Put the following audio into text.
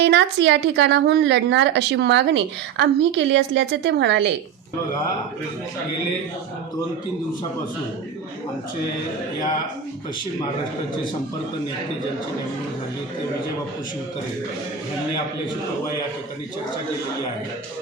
सेनाच या ठिकाणाहून लढणार अशी मागणी आम्ही केली असल्याचे ते म्हणाले. बघा, गेले 2-3 दिवसापासून आमचे या पश्चिम महाराष्ट्राचे संपर्क नेते ज्यांची नेमणूक झाली ते विजयबापू शिवतारे यांनी आपल्याशी परवा या ठिकाणी चर्चा केलेली आहे.